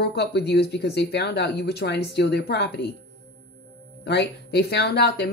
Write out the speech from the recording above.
Broke up with you is because they found out you were trying to steal their property. Right? They found out that